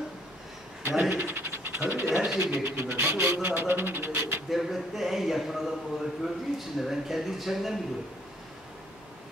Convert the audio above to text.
Yani tabii her şeyi bekliyorlar. Bir de orada adamın devlette en yakın adam olarak gördüğü için de ben kendi içimden biliyorum.